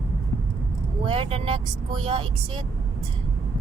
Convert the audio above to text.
Where the next, kuya, exit?